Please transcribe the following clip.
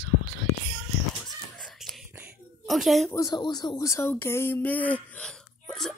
Okay, what's up, what's up, what's up, gaming? What's up?